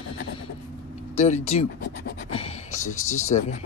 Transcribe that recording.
32, 67.